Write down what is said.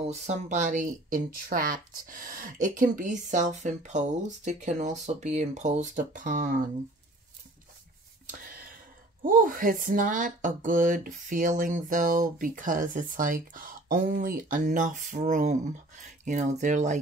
Somebody entrapped. It can be self-imposed. It can also be imposed upon. Ooh, it's not a good feeling though, because it's like only enough room. You know, they're like